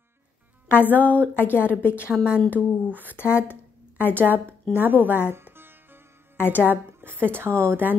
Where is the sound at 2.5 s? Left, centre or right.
Left.